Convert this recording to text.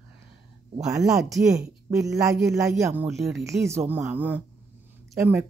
wàhálà díẹ̀ pé láyéláyé àwọn ò lè release ọmọ àwọn. Ẹ mọ̀.